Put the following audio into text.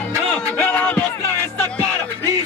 Ela mostra essa cara.